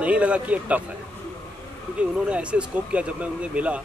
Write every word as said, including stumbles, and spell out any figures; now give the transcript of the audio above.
नहीं लगा कि ये टफ है, क्योंकि उन्होंने ऐसे स्कोप किया जब मैं उनसे मिला।